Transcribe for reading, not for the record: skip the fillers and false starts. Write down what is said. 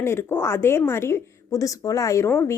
இருக்கோ அதே மாதிரி புதுசு போல் ஆயிரும்.